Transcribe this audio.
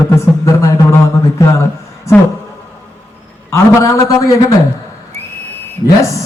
സുന്ദരനായിട്ട് ഇവിടെ വന്ന് നിൽക്കുകയാണ്. സോ ആള് പറയാനുള്ള എന്താന്ന് കേൾക്കണ്ടേ? യെസ്.